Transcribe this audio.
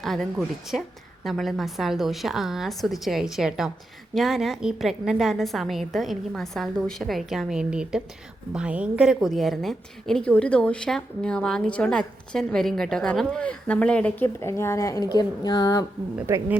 അതും കുടിച്ച് നമ്മൾ മസാല ദോശ ആസ്വദിച്ച് കഴിച്ചു കേട്ടോ. ഞാൻ ഈ പ്രഗ്നന്റ് ആയിരുന്ന സമയത്ത് എനിക്ക് മസാല ദോശ കഴിക്കാൻ വേണ്ടിയിട്ട് ഭയങ്കര കൊതിയായിരുന്നേ. എനിക്കൊരു ദോശ വാങ്ങിച്ചുകൊണ്ട് അച്ഛൻ വരും കേട്ടോ. കാരണം നമ്മൾ ഇടയ്ക്ക് എനിക്ക് പ്രഗ്നന്റ്.